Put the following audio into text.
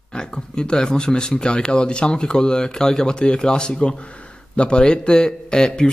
Ecco, il telefono si è messo in carica. Allora, diciamo che col caricabatterie classico da parete è più